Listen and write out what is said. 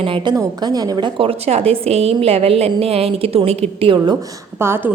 ആയിട്ട് നോക്കുക. ഞാനിവിടെ കുറച്ച് അതേ സെയിം ലെവലിൽ തന്നെയാണ് എനിക്ക് തുണി കിട്ടിയുള്ളൂ. അപ്പോൾ ആ തുണി.